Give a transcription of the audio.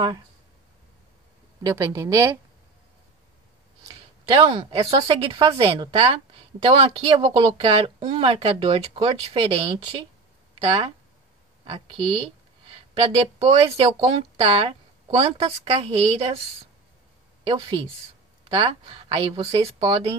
Deu pra entender? Então, é só seguir fazendo, tá? Então, aqui eu vou colocar um marcador de cor diferente, tá? Aqui, pra depois eu contar quantas carreiras eu fiz, tá? Aí vocês podem